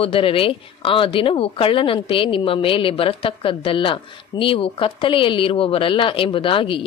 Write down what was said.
ಸಹೋದರರೇ, ಆ ದಿನವು ಕಳ್ಳನಂತೆ ನಿಮ್ಮ ಮೇಲೆ ಬರತಕ್ಕದ್ದಲ್ಲ. ನೀವು ಕತ್ತಲೆಯಲ್ಲಿರುವವರಲ್ಲ ಎಂಬುದಾಗಿ.